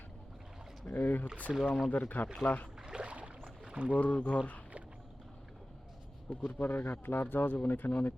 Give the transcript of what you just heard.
এই হচ্ছিল আমাদের ঘাটলা গরুর ঘর, পুকুর পাড়ের ঘাটলা। আর যাওয়া যাবে না, এখানে অনেক।